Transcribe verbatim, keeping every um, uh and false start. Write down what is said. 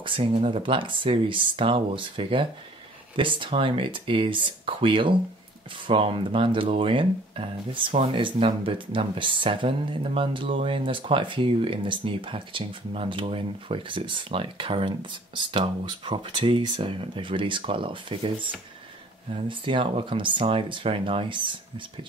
Unboxing another Black Series Star Wars figure. This time it is Kuiil from The Mandalorian. Uh, this one is numbered number seven in The Mandalorian. There's quite a few in this new packaging from The Mandalorian because it's like current Star Wars property, so they've released quite a lot of figures. Uh, this is the artwork on the side, it's very nice. This picture.